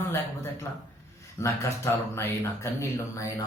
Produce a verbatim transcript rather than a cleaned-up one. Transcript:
లేకపోతే ఎట్లా? నా కష్టాలున్నాయి, నా కన్నీళ్ళు ఉన్నాయి, నా.